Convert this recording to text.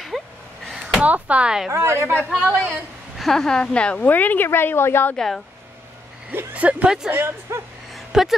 All five. All right, everybody pile in. No, we're going to get ready while you all go. So put some.